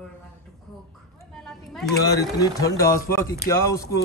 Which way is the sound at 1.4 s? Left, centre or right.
Centre.